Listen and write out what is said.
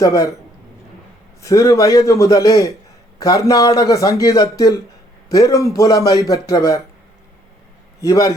சிறு வயது முதலே கர்நாடக சங்கீதத்தில் பெரும் புலமை பெற்றவர். இவர்.